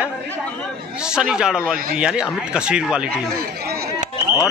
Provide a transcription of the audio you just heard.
सनी जाड़ल वाली टीम यानी अमित कसीर वाली टीम। और।